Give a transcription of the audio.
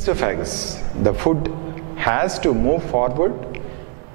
Esophagus. The food has to move forward.